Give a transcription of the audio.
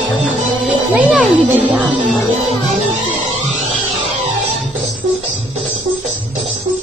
नहीं आएंगी भैया।